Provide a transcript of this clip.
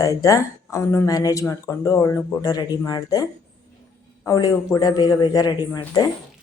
ಇದ್ದ. ಅವನು ಮ್ಯಾನೇಜ್ ಮಾಡಿಕೊಂಡು ಅವಳನ್ನು ಕೂಡ ರೆಡಿ ಮಾಡಿದೆ. ಅವಳಿಗೂ ಕೂಡ ಬೇಗ ಬೇಗ ರೆಡಿ ಮಾಡಿದೆ.